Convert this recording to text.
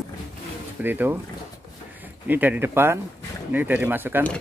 Seperti itu. Ini dari depan, ini sudah dimasukkan.